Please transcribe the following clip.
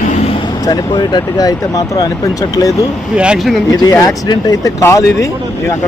చనిపోయేటట్టుగా అయితే మాత్రం అనిపించట్లేదు. ఇది యాక్సిడెంట్ అయితే కాదు ఇది. మేము అక్కడ.